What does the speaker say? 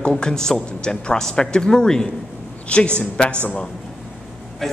Consultant and prospective Marine, Jason Basilone. I